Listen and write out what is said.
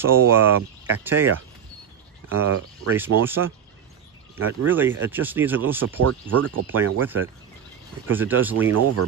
So Actaea racemosa, it just needs a little support vertical plant with it because it does lean over.